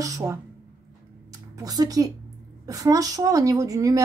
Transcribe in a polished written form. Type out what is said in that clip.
Choix. Pour ceux qui font un choix au niveau du numéro